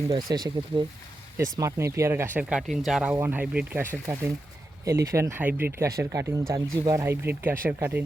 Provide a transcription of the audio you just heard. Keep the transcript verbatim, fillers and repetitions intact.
রয়েছে, সেক্ষেত্রে smart Napier ঘাসের কাটিং, জারা ওয়ান হাইব্রিড ঘাসের cutting, elephant hybrid ঘাসের cutting, Zanzibar hybrid ঘাসের কাটিং।